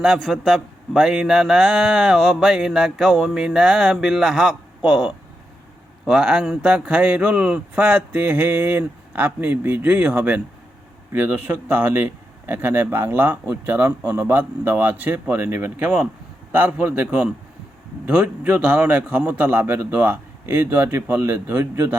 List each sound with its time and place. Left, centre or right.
0.2 s a man's voice: centre
6.1 s speech: centre; by 21.9 s right